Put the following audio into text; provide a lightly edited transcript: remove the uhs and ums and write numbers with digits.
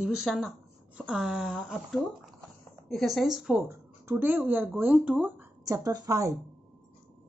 Division up to exercise 4. Today we are going to chapter 5.